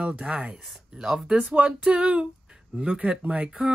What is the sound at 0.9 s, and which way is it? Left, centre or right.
Speech, right.